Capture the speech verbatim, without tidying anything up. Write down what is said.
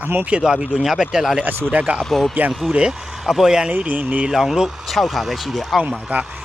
အမှုန့်ဖြစ်သွားပြီးတော့ညဘက်တက်လာတဲ့အစိုဓာတ်ကအပေါ်ကိုပြန်ကူးတယ်အပေါ်ယံလေးတွေနေလောင်လို့ခြောက်တာပဲရှိတယ်အောက်မှာက။